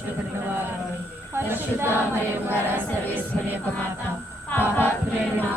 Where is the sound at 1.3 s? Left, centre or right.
Right.